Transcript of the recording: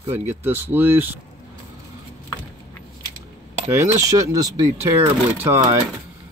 Go ahead and get this loose. Okay, and this shouldn't just be terribly tight.